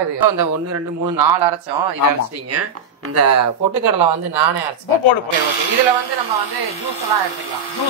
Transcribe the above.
அந்த 1 2 3 4 அரைச்சோம். இதை அரைச்சிட்டீங்க. இந்த பொட்டுக்கடலை வந்து நானே அரைச்சேன். போடு. ஓகே. இதுல வந்து நம்ம வந்து ஜூஸ் எல்லாம் எடுத்துக்கலாம்.